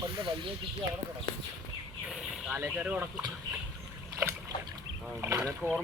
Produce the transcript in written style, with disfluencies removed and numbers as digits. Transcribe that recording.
കാലേക്കറി ഉടക്കും. നിനക്ക്.